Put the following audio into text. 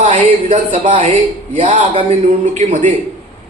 आहे, विधानसभा आहे, या आगामी निवडणुकीमध्ये.